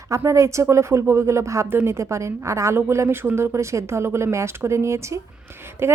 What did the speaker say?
আপনারা ইচ্ছে করলে ফুলকপিগুলো ভাপ দিয়েও নিতে পারেন। আর আলুগুলো আমি সুন্দর করে সেদ্ধ আলুগুলো ম্যাশড করে নিয়েছি। এখানে।